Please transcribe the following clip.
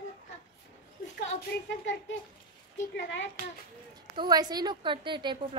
उसका ऑपरेशन करके टिक लगाया था। तो वैसे ही लोग करते हैं, टेप।